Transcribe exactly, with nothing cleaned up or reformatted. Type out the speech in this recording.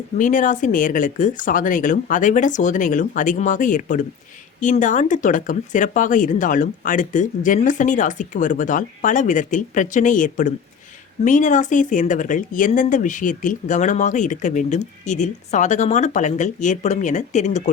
மீனராசி நேயர்களுக்கு சாதனைகளும் அதைவிட சோதனைகளும் அதிகமாக ஏற்படும். இந்த ஆண்டு தொடக்கம் சிறப்பாக இருந்தாலும் அடுத்து ஜென்மசனி ராசிக்கு வருவதால் பல விதத்தில் பிரச்சனை ஏற்படும். மீனராசியை சேர்ந்தவர்கள் எந்தெந்த விஷயத்தில் கவனமாக இருக்க வேண்டும், இதில் சாதகமான பலன்கள் ஏற்படும் என தெரிந்து கொள்வோம்.